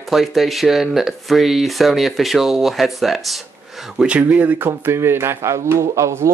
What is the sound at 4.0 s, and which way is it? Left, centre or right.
Speech, centre.